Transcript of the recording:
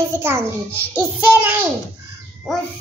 सिखाऊंगी, इससे नहीं।